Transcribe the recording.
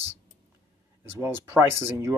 As well as prices and